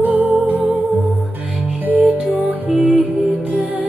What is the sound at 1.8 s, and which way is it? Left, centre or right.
Music, right.